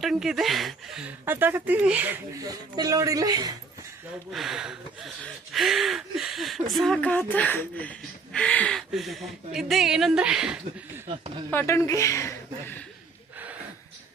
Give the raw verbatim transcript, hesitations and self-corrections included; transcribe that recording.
ಇದೆ, ಹತ್ತಾಕತ್ತೀವಿ. ಇಲ್ಲಿ ನೋಡಿಲ್ಲ, ಸಾಕಾತ. ಇದ್ದೆ ಏನಂದ್ರೆ ಪಟನ್ಗೆ.